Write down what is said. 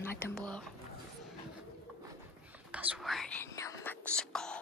Like down below. Because we're in New Mexico.